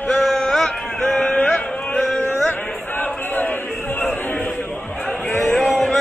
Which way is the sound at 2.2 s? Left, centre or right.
Left.